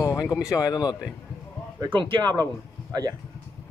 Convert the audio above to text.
En comisión Edenorte. ¿Con quién habla uno? Allá.